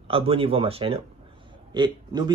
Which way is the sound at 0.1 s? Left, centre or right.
Right.